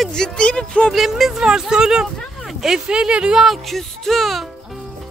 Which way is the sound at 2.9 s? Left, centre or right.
Centre.